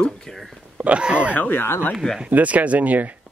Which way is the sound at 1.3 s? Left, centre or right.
Left.